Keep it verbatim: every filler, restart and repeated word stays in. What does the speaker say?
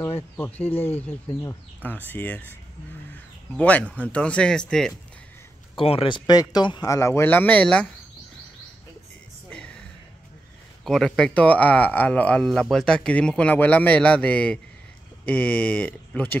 Es posible, dice el Señor. Así es. Bueno, entonces, este, con respecto a la abuela Mela, con respecto a, a, a la vuelta que dimos con la abuela Mela de eh, los chicos.